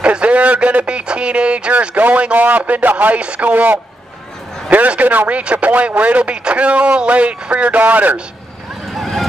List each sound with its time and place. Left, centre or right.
0.0 s a man's voice: right
5.4 s speech: right
8.9 s vehicle: centre